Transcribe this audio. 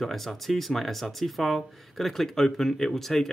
.srt, so my SRT file. Going to click open. It will take